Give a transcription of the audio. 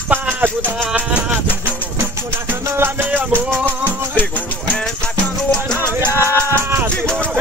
Pra ajudar. Segura o remo da canoa, meu amor. Segura o remo da canoa não virá. Segura o